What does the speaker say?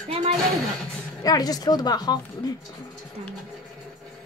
They're my robots. Yeah, I just killed about half of them. Damn.